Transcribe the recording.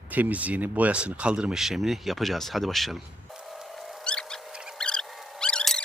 Temizliğini, boyasını kaldırma işlemini yapacağız. Hadi başlayalım.